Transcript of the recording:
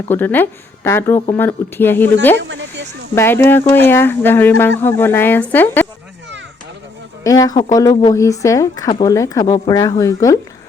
থাকোঁতেনে তাতো অকণমান উঠি আহিলোগৈ। বাইদেৱে আকৌ এয়া গাহৰি মাংস বনাই আছে। এয়া সকলো বহিছে খাবলৈ, খাব পৰা হৈ গ'ল।